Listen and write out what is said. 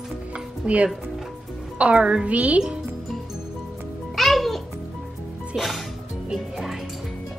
We have RV. See, yeah.